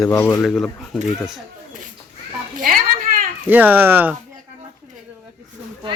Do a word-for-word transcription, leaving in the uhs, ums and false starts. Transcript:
বাবু এগুলো দিতেছে। ইয়া।